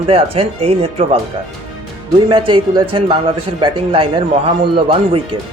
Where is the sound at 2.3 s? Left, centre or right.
Centre.